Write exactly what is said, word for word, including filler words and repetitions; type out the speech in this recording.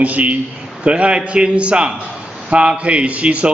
西，可是它在天上，它可以吸收。